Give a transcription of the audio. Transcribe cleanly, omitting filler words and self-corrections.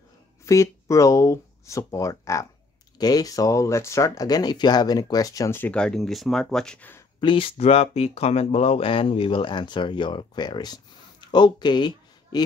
FitPro support app. Okay, so let's start. Again, if you have any questions regarding the smartwatch, please drop a comment below and we will answer your queries. Okay,